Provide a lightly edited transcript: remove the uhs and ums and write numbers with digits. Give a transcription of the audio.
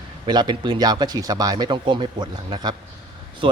เวลาเป็นปืนยาวก็ฉีดสบายไม่ต้องก้มให้ปวดหลังนะครับ